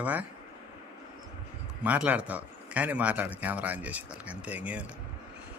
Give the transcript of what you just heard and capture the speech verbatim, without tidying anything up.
మాట్లాడతావు కానీ మాట్లాడు, కెమెరా ఆన్ చేసేదానికి అంతే, ఇంకేం లేదు.